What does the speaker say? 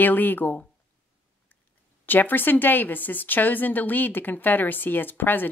Illegal. Jefferson Davis is chosen to lead the Confederacy as president.